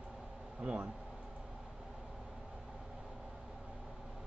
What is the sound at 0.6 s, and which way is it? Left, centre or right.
Speech, right.